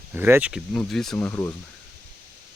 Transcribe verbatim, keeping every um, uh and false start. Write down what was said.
Гречки, ну, дивіться на грозне.